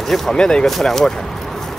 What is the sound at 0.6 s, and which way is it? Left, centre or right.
Speech, centre.